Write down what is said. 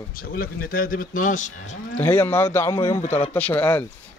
مش هقول لك النتايه دي ب 12. ده هي النهارده عمر يوم ب 13000.